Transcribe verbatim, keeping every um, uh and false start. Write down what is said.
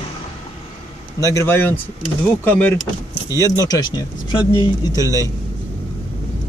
Nagrywając z dwóch kamer jednocześnie, z przedniej i tylnej.